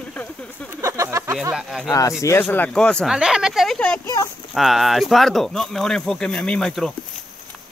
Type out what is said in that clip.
Así es la cosa. Aléjame este bicho de aquí. Ah, Estuardo. No, mejor enfóqueme a mí, maestro.